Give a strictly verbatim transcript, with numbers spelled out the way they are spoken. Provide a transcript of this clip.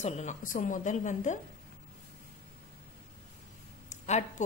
சொல்லலாம். ஸோ முதல் வந்து அட்.